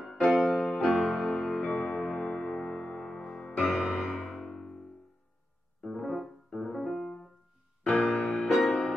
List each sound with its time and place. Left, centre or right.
0.0 s music: centre
0.5 s music: centre
1.6 s music: left
5.8 s piano: centre
7.8 s music: left
8.5 s music: centre